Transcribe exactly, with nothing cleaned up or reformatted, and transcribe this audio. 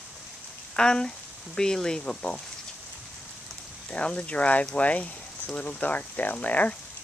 Unbelievable. Down the driveway. It's a little dark down there.